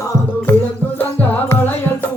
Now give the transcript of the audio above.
விளங்கு தங்க வளையல்.